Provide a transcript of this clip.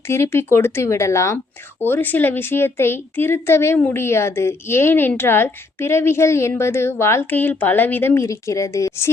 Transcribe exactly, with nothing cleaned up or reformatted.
திருப்பி கொடுத்து விடலாம். ஒரு சில விஷயத்தை திருத்தவே முடியாது. ஏனென்றால் பிறவிகள் என்பது வாழ்க்கையில் பலவிதம் இருக்கிறது.